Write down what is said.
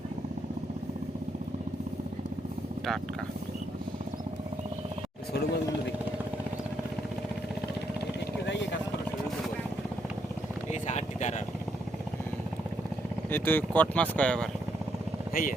টাটকা। ছোট মাছগুলো দেখি। দেখতে যাইয়ে কাজ করা শুরু করবো। এই আটটি দাঁড়ার। এই তো কট মাছ কয় আবার। হ্যাঁ।